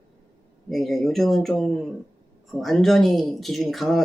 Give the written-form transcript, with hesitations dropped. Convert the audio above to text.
근데 이제 요즘은 좀 안전이 기준이 강화가.